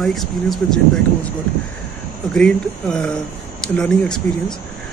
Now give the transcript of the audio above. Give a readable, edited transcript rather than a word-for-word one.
My experience with Genbank was good, a great learning experience.